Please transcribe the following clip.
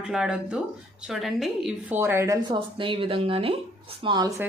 మాట్లాడొద్దు. చూడండి, ఈ 4 ఐడల్స్ వస్తున్నాయి ఈ విధంగానే స్మాల్ సైజ్.